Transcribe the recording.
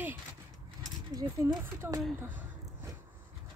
J'ai fait no foot en même temps.